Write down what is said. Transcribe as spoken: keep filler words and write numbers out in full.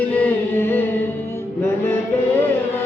ನನ್ನ ದೇವ.